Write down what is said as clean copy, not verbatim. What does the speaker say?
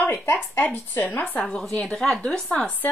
Et taxes, habituellement, ça vous reviendra à 207.